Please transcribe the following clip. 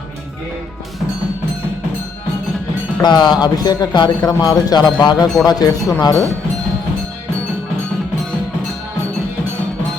ఇక్కడ అభిషేక కార్యక్రమాలు చాలా బాగా కూడా చేస్తున్నారు.